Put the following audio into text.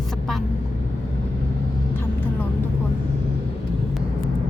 สปัน ทำถนนทุกคน